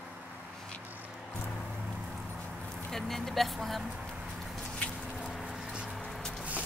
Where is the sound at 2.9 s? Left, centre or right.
Centre.